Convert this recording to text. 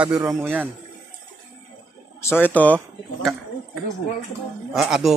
Biruan mo yan. So ito, adobo.